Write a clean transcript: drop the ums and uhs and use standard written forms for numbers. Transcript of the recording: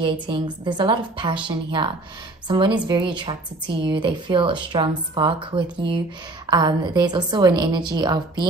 There's a lot of passion here. Someone is very attracted to you. They feel a strong spark with you. There's also an energy of being